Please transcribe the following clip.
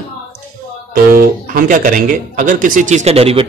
तो हम क्या करेंगे, अगर किसी चीज़ का डेरिवेटिव।